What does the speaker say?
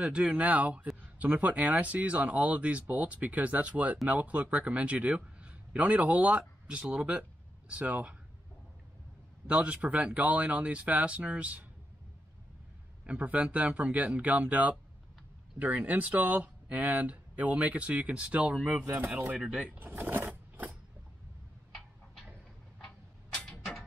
To do now, so I'm gonna put anti-seize on all of these bolts because that's what MetalCloak recommends you do. You don't need a whole lot, just a little bit. So they'll just prevent galling on these fasteners and prevent them from getting gummed up during install, and it will make it so you can still remove them at a later date.